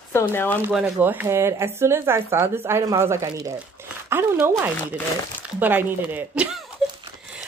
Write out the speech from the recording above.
So now I'm going to go ahead. As soon as I saw this item, I was like, I need it. I don't know why I needed it, but I needed it.